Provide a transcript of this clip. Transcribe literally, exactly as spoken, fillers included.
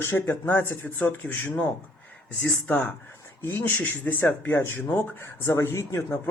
Лише п'ятнадцять відсотків жінок зі ста. І інші шістдесят п'ять жінок завагітніють на.